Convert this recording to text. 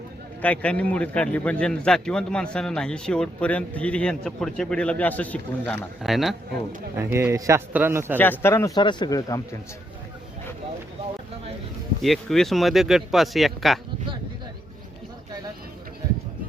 काय काहींनी मुडीत काढली, पण जे जातीवंत माणसानं नाही, शेवटपर्यंत ही ह्यांच्या पुढच्या पिढीला बी असं शिकवून जाणार. आहे ना? हो. आणि हे शास्त्रानुसार. शास्त्रानुसारच सगळं काम त्यांचं. 21 मध्ये गटपास एक्का.